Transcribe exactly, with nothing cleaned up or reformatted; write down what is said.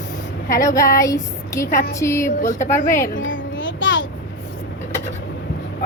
Hello guys, কি খাচ্ছি বলতে পারবেন?